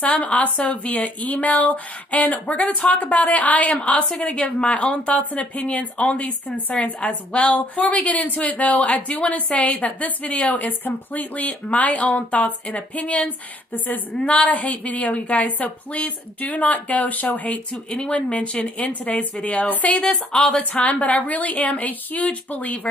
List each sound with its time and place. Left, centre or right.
0.0 s speech: left
18.1 s speech: left
20.0 s speech: centre; by 22.8 s left